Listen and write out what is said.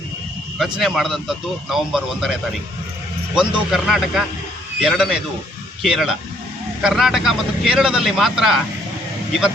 ರಚನೆ ಮಾಡಿದಂಥದ್ದು ನವೆಂಬರ್ 1ನೇ ತಾರೀಕು. ಒಂದು ಕರ್ನಾಟಕ, ಎರಡನೇದು ಕೇರಳ. ಕರ್ನಾಟಕ ಮತ್ತು ಕೇರಳದಲ್ಲಿ ಮಾತ್ರ ಇವತ್ತು.